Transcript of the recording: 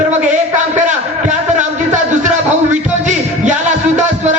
तर मग एक काम करा, त्याच रामजीचा दुसरा भाऊ विठोजी याला सुद्धा.